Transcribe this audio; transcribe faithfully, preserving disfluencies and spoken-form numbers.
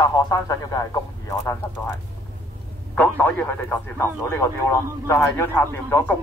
學生想要嘅係公義，我相信都係。咁所以佢哋就接受唔到呢個 deal 咯，就係要拆掂咗公。